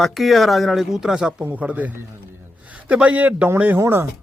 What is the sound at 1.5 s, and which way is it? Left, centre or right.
Speech, right.